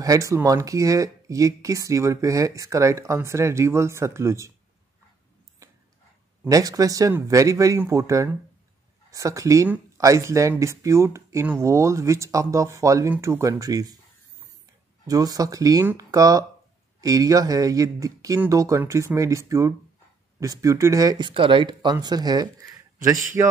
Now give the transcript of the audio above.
Head Sulemanki है ये किस रिवर पे है? इसका राइट आंसर है river Sutlej. Next question very very important, Sakhalin island dispute involve which of the following two countries? जो सखलीन का एरिया है ये किन दो कंट्रीज में डिस्प्यूटेड है? इसका राइट आंसर है रशिया।